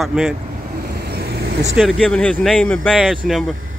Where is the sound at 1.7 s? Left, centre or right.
Centre.